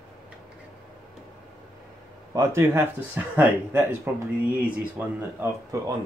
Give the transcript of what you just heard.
But I do have to say, that is probably the easiest one that I've put on.